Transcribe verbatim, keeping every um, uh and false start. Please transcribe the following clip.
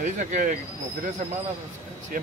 Dice que los fines de semana siempre.